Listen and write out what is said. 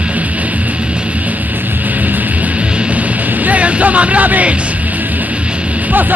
Nie wiem, co mam robić! Po co